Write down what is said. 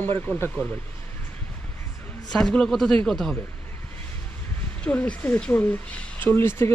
নাম্বারে কন্ট্যাক্ট করবেন। সাইজগুলো কত থেকে কত হবে? 40 থেকে 44। 40 থেকে।